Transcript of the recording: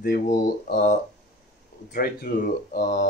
They will try to